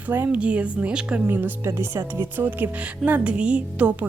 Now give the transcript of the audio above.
Oriflame діє знижка мінус 50% на дві топові.